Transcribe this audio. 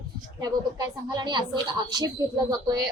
त्याबाबत काय सांगाल? आणि असं एक आक्षेप घेतला जातोय.